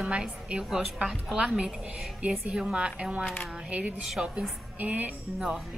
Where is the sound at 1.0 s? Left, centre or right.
Centre.